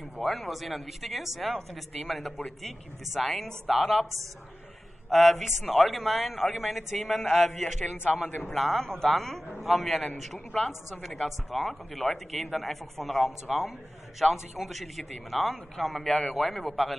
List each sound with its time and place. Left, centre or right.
0.2 s a man's voice: centre
5.1 s a man's voice: centre
8.0 s a man's voice: left
8.5 s a man's voice: centre
9.8 s a man's voice: left
10.1 s a man's voice: centre